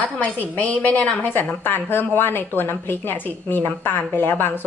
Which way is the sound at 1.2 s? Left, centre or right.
Left.